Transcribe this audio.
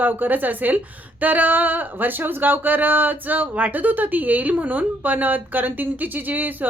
गावकरच असेल. तर वर्षा उसगावकरच वाटत होतं ती येईल म्हणून, पण कारण तिने तिची जी